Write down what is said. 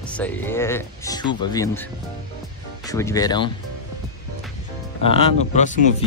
Isso aí é chuva vindo. Chuva de verão. Ah, no próximo vídeo.